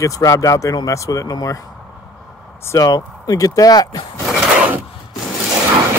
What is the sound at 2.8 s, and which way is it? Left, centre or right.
Speech, left.